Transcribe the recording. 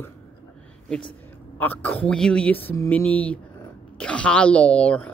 It's Aquilius Mini Calor.